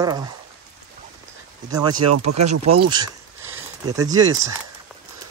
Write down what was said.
И давайте я вам покажу получше это деревце.